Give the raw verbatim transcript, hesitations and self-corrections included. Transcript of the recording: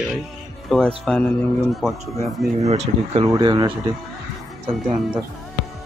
तो guys finally हम लोग पहुंच चुके हैं अपनी यूनिवर्सिटी, गलगोटिया यूनिवर्सिटी। चलते हैं अंदर।